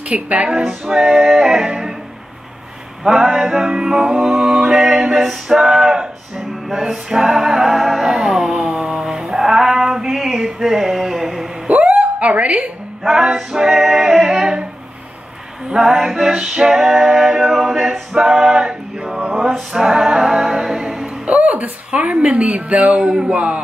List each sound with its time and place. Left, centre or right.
0.0 s speech: right
0.5 s music: centre
3.0 s music: centre
11.7 s a sound: right
13.0 s music: centre
15.7 s music: centre
19.3 s a capella: centre
21.3 s speech: right